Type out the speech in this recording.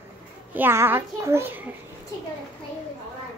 Yeah. I can't wait to go to play with.